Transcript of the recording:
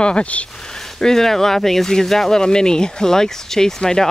Gosh. The reason I'm laughing is because that little mini likes to chase my dog.